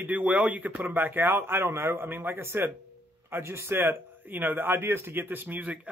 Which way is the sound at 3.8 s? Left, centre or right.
Right.